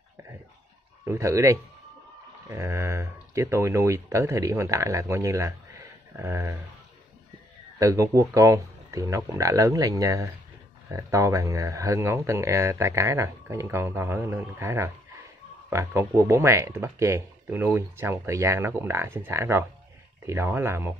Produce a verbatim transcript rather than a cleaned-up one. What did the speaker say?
Nuôi thử đi, à, chứ tôi nuôi tới thời điểm hiện tại là coi như là à, từ con cua con thì nó cũng đã lớn lên à, to bằng hơn ngón tay, à, tay cái rồi, có những con to hơn ngón cái rồi. Và con cua bố mẹ tôi bắt về tôi nuôi sau một thời gian nó cũng đã sinh sản rồi. Thì đó là một.